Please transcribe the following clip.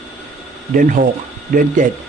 เดือน 6 เดือน 7